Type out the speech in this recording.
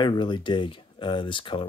I really dig this color.